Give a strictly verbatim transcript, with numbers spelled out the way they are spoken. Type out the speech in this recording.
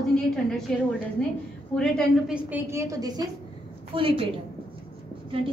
Eight hundred share holders ने पूरे ten rupees पे किए, तो this is fully paid up. Twenty.